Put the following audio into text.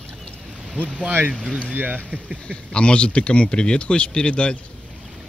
Goodbye, друзья. А может, ты кому привет хочешь передать?